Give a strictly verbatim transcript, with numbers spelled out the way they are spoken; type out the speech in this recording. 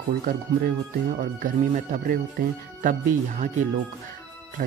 खोलकर घूम रहे होते हैं और गर्मी में तप रहे होते हैं, तब भी यहाँ के लोग।